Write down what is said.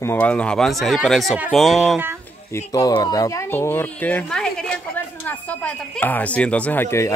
Cómo van los avances ahí para el sopón y todo, ¿verdad? Porque más querían comerse una sopa de tortilla. Ah, sí, entonces hay que.